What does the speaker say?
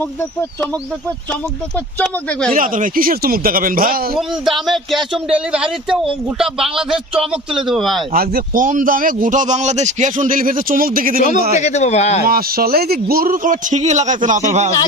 চমক দেখবে, চমক দেখবে, চমক দেখবে, চমক দেখবে। কি আতর ভাই, কিসের চমক দেখাবেন ভাই? কম দামে ক্যাশ অন ডেলিভারিতে গোটা বাংলাদেশ চমক তুলে দেবো ভাই। আজকে কম দামে গোটা বাংলাদেশ ক্যাশ অন ডেলিভারিতে চমক দেখে দেবেন ভাই। চমক দেখে দেবো ভাই। মাশাআল্লাহ, এই যে গরুর খাবার ঠিকই লাগাইছেন আতর ভাই।